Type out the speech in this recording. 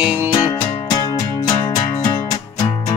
(no speech)